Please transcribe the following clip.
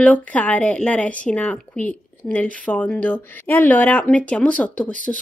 Bloccare la resina qui nel fondo. E allora mettiamo sotto questo.